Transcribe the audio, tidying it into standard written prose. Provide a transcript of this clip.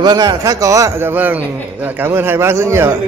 Vâng ạ, khác có ạ. Dạ vâng. Dạ, cảm ơn hai bác rất nhiều ạ.